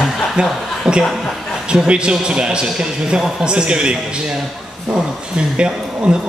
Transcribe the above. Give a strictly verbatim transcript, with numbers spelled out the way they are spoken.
Non, ok. Je vais We talked about it. Ok, je vais faire en français. Let's go with English. Non, non. Et on,